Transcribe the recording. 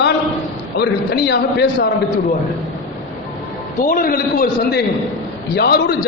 அவர்கள் தனியாக பேச ஆரம்பித்து விடுவார்கள். தோழர்களுக்கு ஒரு சந்தேகம், யாரோடு